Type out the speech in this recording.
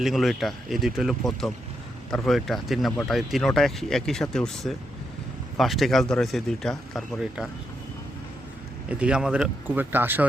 Building হলো এটা, এই দুইটা হলো প্রথম, তারপর এটা তিন নাম্বারটা, এই তিনোটা একই সাথে উঠছে। ফার্স্টে কাজ ধরাইছে দুইটা, তারপরে এটা। এদিকে আমাদের খুব একটা আশা।